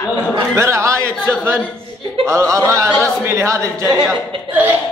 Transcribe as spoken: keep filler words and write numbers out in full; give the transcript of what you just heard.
برعاية سفن، الراعي الرسمي لهذه الجرية.